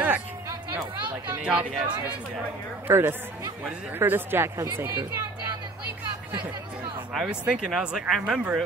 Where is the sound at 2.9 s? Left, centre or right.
Right.